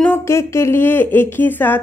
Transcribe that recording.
तीनों केक के लिए एक ही साथ।